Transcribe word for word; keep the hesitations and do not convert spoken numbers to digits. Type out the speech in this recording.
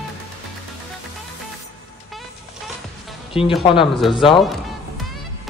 Keyingi xonamiz zal.